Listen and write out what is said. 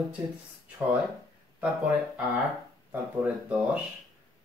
হচ্ছে 6, তারপরে 8, তারপরে 10।